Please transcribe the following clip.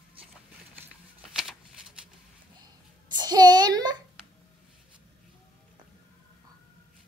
Tim.